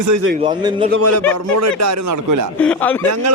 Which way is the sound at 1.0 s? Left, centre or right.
Right.